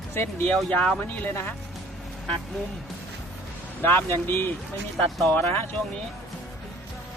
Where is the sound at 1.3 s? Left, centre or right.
Left.